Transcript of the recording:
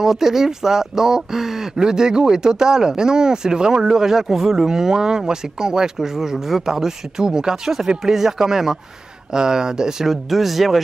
Terrible ça, non? Le dégoût est total. Mais non, c'est vraiment le régional qu'on veut le moins. Moi, c'est Kangourex que je veux, je le veux par-dessus tout. Bon, Cartichaud, ça fait plaisir quand même, hein. C'est le deuxième.